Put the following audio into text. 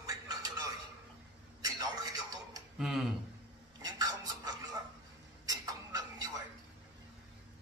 Ích được cho đời thì đó là cái điều tốt. Nhưng không giúp được nữa thì cũng đừng như vậy.